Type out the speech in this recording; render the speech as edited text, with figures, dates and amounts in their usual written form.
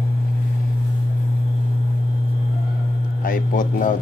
I put now.